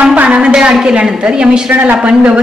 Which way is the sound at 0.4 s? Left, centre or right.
Right.